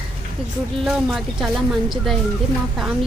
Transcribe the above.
ఈ గుడిలో మాకు చాలా మంచిదైంది. మా ఫ్యామిలీ.